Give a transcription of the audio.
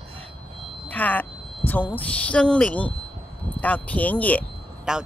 它从森林到田野到。